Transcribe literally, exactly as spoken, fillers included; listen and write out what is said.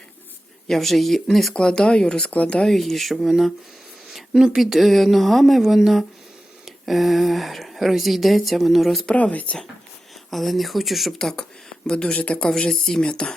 Я вже її не складаю, розкладаю її, щоб вона, ну, під ногами вона е, розійдеться, воно розправиться. Але не хочу, щоб так, бо дуже така вже зім'ята.